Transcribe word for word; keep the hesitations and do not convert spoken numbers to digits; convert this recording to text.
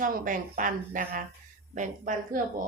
ช่องแบ่งปันนะคะ แบ่งปันเพื่อบอก